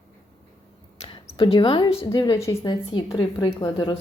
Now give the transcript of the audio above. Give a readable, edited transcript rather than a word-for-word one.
Сподіваюсь, дивлячись на ці три приклади.